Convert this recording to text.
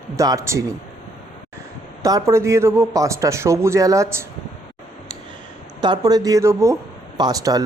দারচিনি। তারপরে দিয়ে দেবো 5টা সবুজ এলাচ। তারপরে দিয়ে দেবো 5টা।